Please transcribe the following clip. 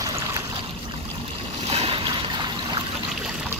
(no speech)